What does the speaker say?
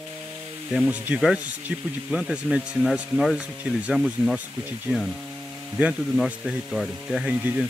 Temos diversos tipos de plantas medicinais que nós utilizamos no nosso cotidiano, dentro do nosso território, terra indígena.